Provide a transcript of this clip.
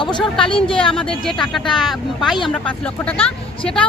অবসরকালীন যে আমাদের যে টাকাটা পাই আমরা 5 লক্ষ টাকা, সেটাও।